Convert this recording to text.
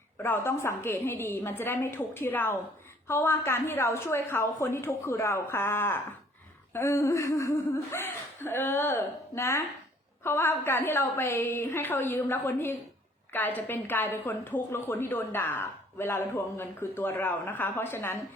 เราต้องสังเกตให้ดี มันจะได้ไม่ทุกข์ที่เรา เพราะว่าการที่เราช่วยเขาคนที่ทุกข์คือเราค่ะ เออ เออ นะ เพราะว่าการที่เราไปให้เขายืมแล้วคนที่กลายเป็นคนทุกข์แล้วคนที่โดนด่า เวลาเราทวงเงินคือตัวเรานะคะ เพราะฉะนั้น